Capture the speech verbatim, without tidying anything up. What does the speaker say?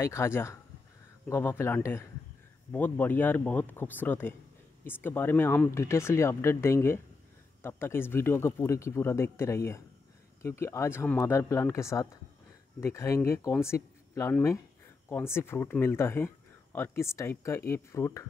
खाजा गोवा प्लांट है, बहुत बढ़िया और बहुत खूबसूरत है। इसके बारे में हम डिटेल्सली अपडेट देंगे, तब तक इस वीडियो को पूरे की पूरा देखते रहिए, क्योंकि आज हम मदर प्लांट के साथ दिखाएंगे कौन सी प्लांट में कौन सी फ्रूट मिलता है और किस टाइप का ये फ्रूट।